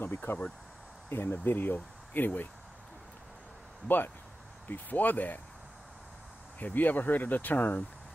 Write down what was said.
Going to be covered in the video anyway. But before that, have you ever heard of the term